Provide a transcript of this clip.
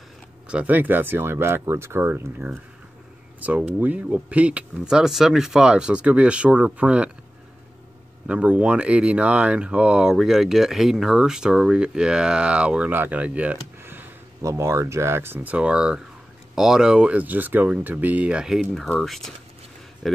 Because I think that's the only backwards card in here. So we will peek. It's out of 75, so it's going to be a shorter print. Number 189. Oh, are we going to get Hayden Hurst? Or are we? Yeah, we're not going to get Lamar Jackson. So our auto is just going to be a Hayden Hurst. It